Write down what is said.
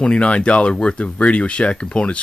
$29 worth of Radio Shack components.